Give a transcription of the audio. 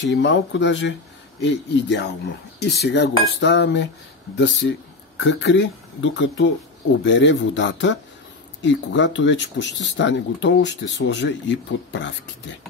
И малко даже е идеално. И сега го оставяме да си къкри, докато обере водата, и когато вече почти стане готово, ще сложа и подправките.